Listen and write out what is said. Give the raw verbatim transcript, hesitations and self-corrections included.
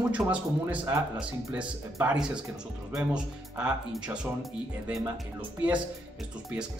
Mucho más comunes a las simples varices que nosotros vemos, a hinchazón y edema en los pies, estos pies que